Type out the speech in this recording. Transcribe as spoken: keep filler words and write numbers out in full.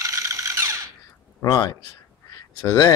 Right, so then.